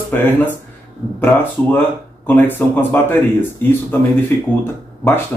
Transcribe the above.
Pernas para a sua conexão com as baterias. Isso também dificulta bastante.